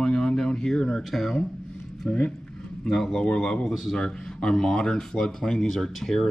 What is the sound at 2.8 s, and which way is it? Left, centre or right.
Speech, centre.